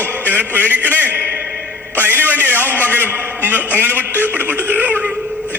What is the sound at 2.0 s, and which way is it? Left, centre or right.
A man's voice, right.